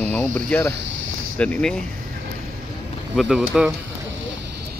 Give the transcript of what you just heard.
Mau berziarah. Dan ini betul-betul.